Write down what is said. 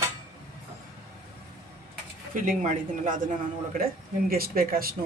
Filling ಮಾಡಿದ್ದೀನಲ್ಲ, ಅದನ್ನು ನಾನು ಒಳಗಡೆ ನಿಮ್ಗೆ ಎಷ್ಟು ಬೇಕಷ್ಟು.